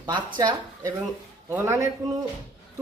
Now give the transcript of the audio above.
বাচ্চা এবং ওলানের কোনো।